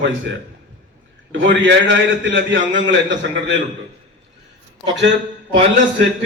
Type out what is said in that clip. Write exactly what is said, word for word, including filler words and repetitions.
പൈസയാണ്. ഇപ്പൊ ഒരു ഏഴായിരത്തിലധികം അംഗങ്ങൾ എന്റെ സംഘടനയിലുണ്ട്. പക്ഷെ പല സെറ്റ്.